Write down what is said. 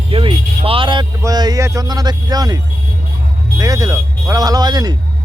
পাহাড় ইয়ে চন্দনা দেখতে যাওনি? দেখেছিল? ওরা ভালো বাজেনি?